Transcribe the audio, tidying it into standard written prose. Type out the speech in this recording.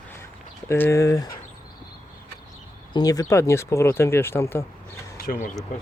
Nie wypadnie z powrotem, wiesz, tamta. Czemu ma wypaść?